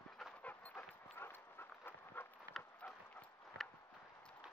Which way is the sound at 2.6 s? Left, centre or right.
Centre.